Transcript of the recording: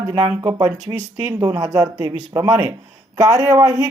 दिनांक 25/3/2023 प्रमाणे कार्यवाही.